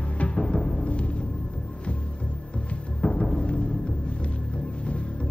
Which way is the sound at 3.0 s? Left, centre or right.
Left.